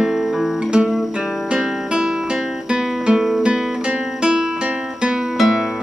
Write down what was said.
(no speech)